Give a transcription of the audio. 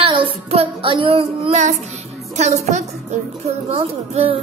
Thanos, put on your mask. Thanos, put on.